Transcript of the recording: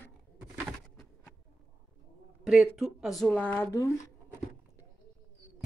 Preto azulado.